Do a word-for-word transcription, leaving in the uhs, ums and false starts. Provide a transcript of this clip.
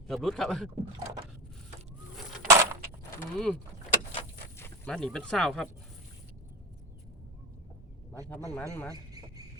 เกือบรุดครับ อืม มัดนี่เป็นเศร้าครับ มันครับมันมันมัน